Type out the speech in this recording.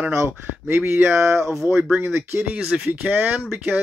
don't know, maybe avoid bringing the kiddies if you can, because